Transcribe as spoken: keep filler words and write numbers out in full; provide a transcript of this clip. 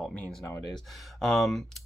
Means nowadays. Um,